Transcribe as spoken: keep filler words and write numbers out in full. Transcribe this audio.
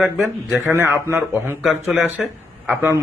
রাখবেন, যেখানে আপনার অহংকার চলে আসে, আপনার।